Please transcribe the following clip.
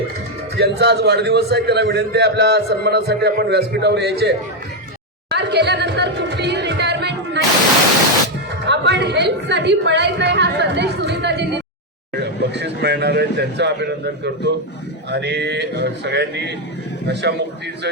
यांचा आज वाढदिवस आहे. त्यांना विनंती आहे, आपल्या सन्मानासाठी आपण व्यासपीठावर यायचे. पार केल्यानंतर कुठलीही रिटायरमेंट नाही. आपण हेल्थसाठी पळायचं आहे, हा संदेश सुनीताजींनी. बक्षीस मिळणार आहे, त्यांचं अभिनंदन करतो आणि सगळ्यांनी नशामुक्तीचं.